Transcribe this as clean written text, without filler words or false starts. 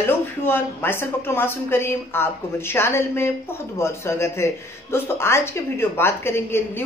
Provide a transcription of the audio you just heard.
Hello viewer, myself doctor Masum Karim, आपको मेरे channel में बहुत बहुत स्वागत है। दोस्तों आज के वीडियो बात करेंगे।